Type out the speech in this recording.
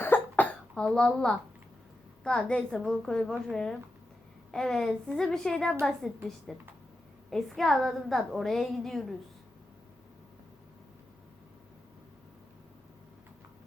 Allah Allah. Tamam neyse, bunu koyu boş verelim. Evet, size bir şeyden bahsetmiştim. Eski alanımdan oraya gidiyoruz.